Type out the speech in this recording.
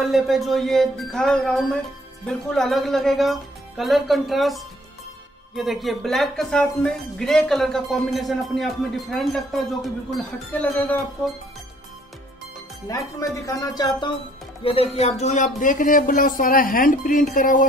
पल्ले पे जो ये दिखा रहा हूँ मैं बिल्कुल अलग लगेगा। कलर कंट्रास्ट ये देखिए, ब्लैक के साथ में ग्रे कलर का कॉम्बिनेशन अपने आप में डिफरेंट लगता है, जो कि बिल्कुल हटके लगेगा आपको। नेक्स्ट मैं दिखाना चाहता हूँ, ये देखिए आप जो आप देख रहे हैं ब्लाउज सारा हैंड प्रिंट करा हुआ।